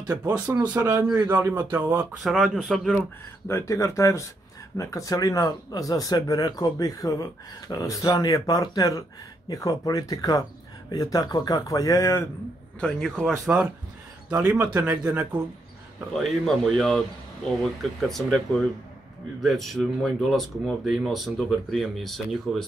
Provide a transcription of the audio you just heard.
Poslovnu saradnju i da li imate ovakvu saradnju, s obzirom da je Tigar Tires neka celina za sebe, rekao bih, strani je partner, njihova politika je takva kakva je, to je njihova stvar. Da li imate negde neku... Pa imamo, ja ovo kad sam rekao već mojim dolaskom ovde imao sam dobar prijem i sa njihove